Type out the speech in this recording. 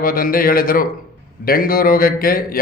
ಹೇಳಿದರು. ಡೆಂಗು ರೋಗಕ್ಕೆ.